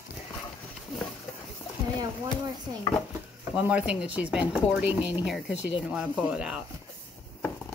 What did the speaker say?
Oh yeah, one more thing. One more thing that she's been hoarding in here because she didn't want to pull it out.